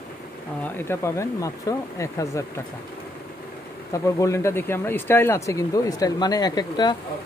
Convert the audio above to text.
এটা পাবেন মাত্র 1000 টাকা। তারপর গোল্ডেনটা দেখি আমরা, স্টাইল আছে কিন্তু, স্টাইল মানে এক একটা।